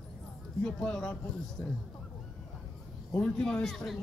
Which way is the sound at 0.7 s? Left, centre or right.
Centre.